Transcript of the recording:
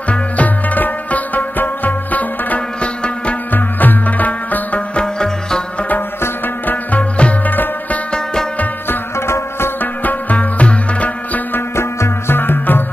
(no speech)